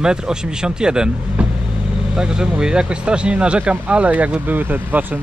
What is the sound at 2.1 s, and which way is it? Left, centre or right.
Speech, centre.